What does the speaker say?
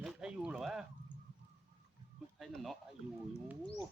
ยังใช้อยู่เหรอวะ มันใช้นั่นเนาะอยู่อยู่